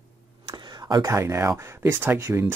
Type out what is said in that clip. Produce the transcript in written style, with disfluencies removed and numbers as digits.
Okay, now this takes you into